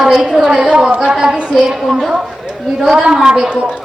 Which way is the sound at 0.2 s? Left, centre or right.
Right.